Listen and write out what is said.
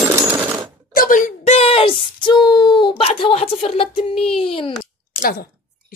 Double burst، وبعدها 1-0 للتنين. 3.